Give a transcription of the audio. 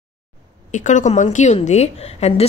ఇక్కడ ఒక మంకీ ఉంది. And this.